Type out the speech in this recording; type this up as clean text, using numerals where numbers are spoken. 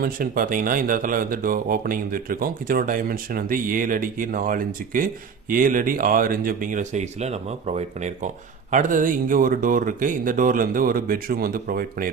Dimension பார்த்தீங்கன்னா இந்த இடத்துல வந்து ஓப்பனிங் வந்துட்டு இருக்கோம். கிச்சனோட டைமென்ஷன் வந்து 7 அடிக்கு 4 இன்ச்சுக்கு 7 அடி 6 இன்ச்சு அப்படிங்கிற சைஸில் நம்ம ப்ரொவைட் பண்ணியிருக்கோம். அடுத்தது இங்கே ஒரு டோர் இருக்குது. இந்த டோர்லேருந்து ஒரு பெட்ரூம் வந்து ப்ரொவைட் பண்ணியிருக்கோம்.